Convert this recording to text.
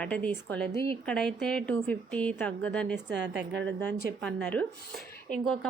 తీసుకోలేదు. ఇక్కడైతే 250 తగ్గదని చెప్పి అన్నారు. ఇంకొక.